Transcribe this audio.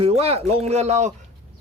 ถือว่าโรงเรือนเรา